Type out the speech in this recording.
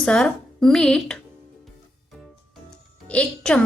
मीठ, 1 चमचा.